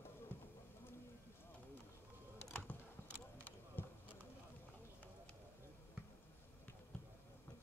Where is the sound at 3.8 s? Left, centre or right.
Left.